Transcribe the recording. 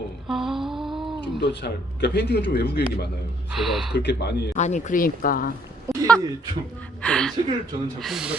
아. 좀 더 잘, 그러니까 페인팅은 좀 외부 교육이 많아요. 제가 그렇게 많이 아니, 그러니까. 좀 책을 저는 작품보다.